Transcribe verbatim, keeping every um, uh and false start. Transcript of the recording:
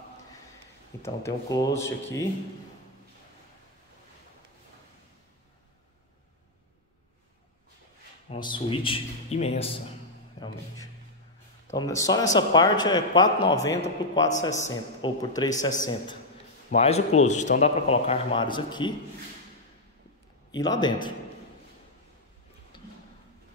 Então tem um closet aqui. Uma suíte imensa, realmente. Então só nessa parte é quatro e noventa por quatro e sessenta ou por três e sessenta. Mais o closet. Então dá para colocar armários aqui e lá dentro.